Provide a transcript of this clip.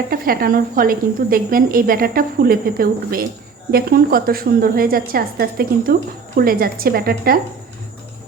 একটা ফেটানোর ফলে কিন্তু দেখবেন এই ব্যাটারটা ফুলে ফেপে উঠবে। দেখুন কত সুন্দর হয়ে যাচ্ছে, আস্তে আস্তে কিন্তু ফুলে যাচ্ছে ব্যাটারটা।